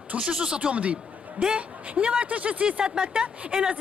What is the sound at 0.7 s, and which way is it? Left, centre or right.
Speech, right.